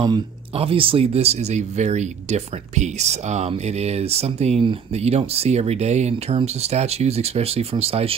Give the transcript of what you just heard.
Obviously, this is a very different piece. It is something that you don't see every day in terms of statues, especially from Sideshow.